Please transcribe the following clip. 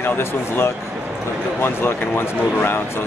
This one's look, one's look and one's move around. So.